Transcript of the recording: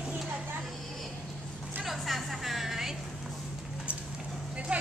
ขนมสามสหาย